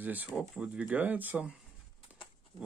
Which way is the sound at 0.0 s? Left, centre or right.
Right.